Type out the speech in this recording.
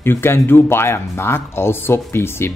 You can do by a Mac, also PC.